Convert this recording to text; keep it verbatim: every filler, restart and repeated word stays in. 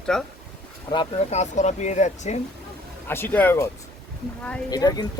আর আপনারা কাজ করা পেয়ে যাচ্ছেন আশি টাকা গজ। এটা কিন্তু।